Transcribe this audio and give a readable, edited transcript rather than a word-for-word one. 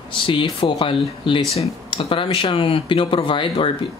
Si Focal Listen. At marami siyang pinoprovide or